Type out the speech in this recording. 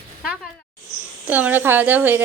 তো আমরা খাওয়া দাওয়া হয়ে গেছে।